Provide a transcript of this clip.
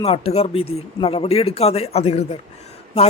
നാട്ടുകാർ ഭീതിയിൽ. നടപടിയെടുക്കാതെ അധികൃതർ.